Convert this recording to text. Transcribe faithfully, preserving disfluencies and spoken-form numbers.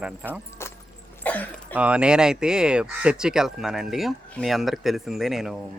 అంట. ఆ, నేనైతే చర్చికి వెళ్తున్నానండి. మీ అందరికి తెలిసిందే, నేను.